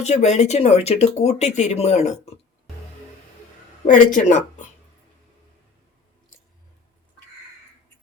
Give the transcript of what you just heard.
കുറച്ച് വെളിച്ചെണ്ണ ഒഴിച്ചിട്ട് കൂട്ടി തിരുമുകയാണ്. വെളിച്ചെണ്ണ.